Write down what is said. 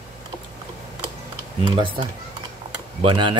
Basta. Banana.